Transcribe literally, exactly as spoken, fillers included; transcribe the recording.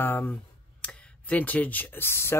Um, vintage soap.